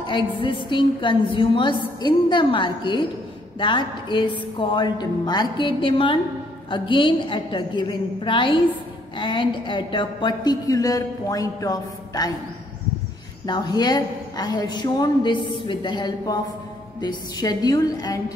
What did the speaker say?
Existing consumers in the market, that is called market demand, again at a given price and at a particular point of time. Now here I have shown this with the help of this schedule and